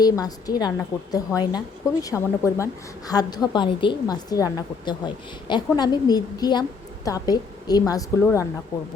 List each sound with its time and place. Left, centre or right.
0.0 s a woman's voice: centre